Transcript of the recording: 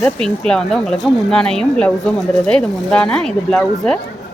பிங்க்கில் வந்து உங்களுக்கு முந்தானையும் ப்ளவுஸும் வந்துடுது. இது முந்தானை, இது ப்ளவுஸு.